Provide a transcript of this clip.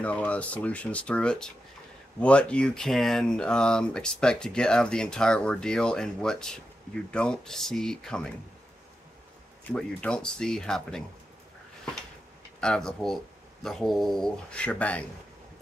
Solutions through it. What you can expect to get out of the entire ordeal and what you don't see coming. What you don't see happening out of the whole shebang.